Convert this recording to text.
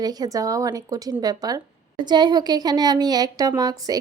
রেখে যাওয়াও অনেক কঠিন ব্যাপার। যাই হোক, এখানে আমি একটা মাস্ক।